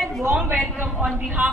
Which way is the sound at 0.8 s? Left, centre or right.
Centre.